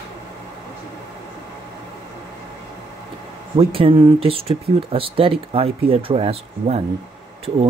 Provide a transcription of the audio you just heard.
We can distribute a static IP address 1 to all